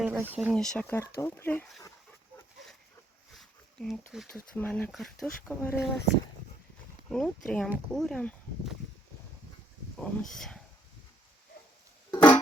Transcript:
Сьогодні ще картоплі. Тут у мене картошка варилася. Нутріям, курям. Ось.